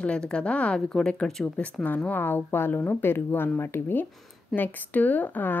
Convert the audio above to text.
లేదు కదా, అవి కూడా ఇక్కడ చూపిస్తున్నాను. ఆవు పాలును పెరుగు అనమాట ఇవి. నెక్స్ట్.